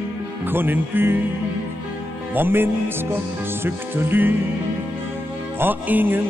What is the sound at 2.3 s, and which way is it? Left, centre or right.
Music, right.